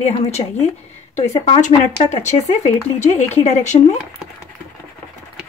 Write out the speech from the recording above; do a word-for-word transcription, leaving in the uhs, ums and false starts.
हमें चाहिए। तो इसे पाँच मिनट तक अच्छे से फेंट लीजिए एक ही डायरेक्शन में।